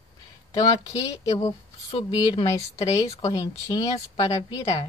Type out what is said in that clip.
Então, aqui eu vou subir mais 3 correntinhas para virar.